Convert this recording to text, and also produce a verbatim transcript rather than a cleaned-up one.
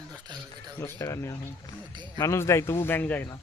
দশ টাকা নেওয়া হয়। মানুষ দেয়, তবু ব্যাংক যায় না।